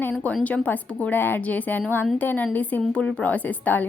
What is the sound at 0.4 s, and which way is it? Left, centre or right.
A woman's voice, left.